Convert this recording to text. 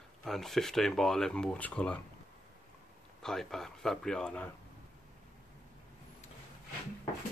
And 15 by 11 watercolour paper, Fabriano.